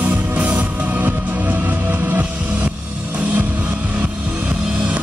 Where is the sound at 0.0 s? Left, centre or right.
Right.